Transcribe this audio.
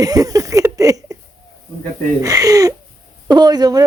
খেতে। কোন খাতে? ওই জমরে।